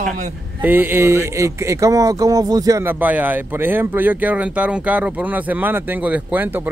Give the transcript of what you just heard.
¿Y cómo funciona? Vaya, por ejemplo, yo quiero rentar un carro por una semana, tengo descuento.